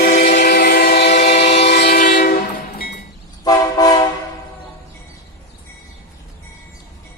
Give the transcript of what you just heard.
(no speech)